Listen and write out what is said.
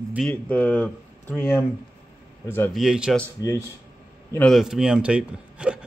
The 3M, what is that, VHS, VH, you know, the 3M tape.